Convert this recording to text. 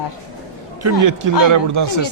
Tüm yetkililere buradan Tüm.